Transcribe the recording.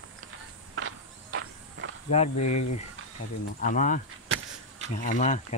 God bless. Sabi mo, Ama. Ama.